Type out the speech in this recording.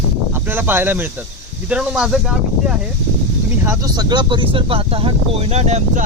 आपल्याला पाहायला मिळतात. मित्रांनो, माझं गाव इथे आहे. तुम्ही हा जो सगळा परिसर पाहता हा कोयना डॅमचा.